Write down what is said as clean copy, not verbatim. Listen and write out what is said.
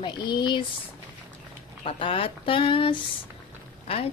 Mais, patatas, at